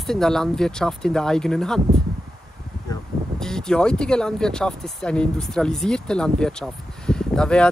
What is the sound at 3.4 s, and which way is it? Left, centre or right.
Speech, centre.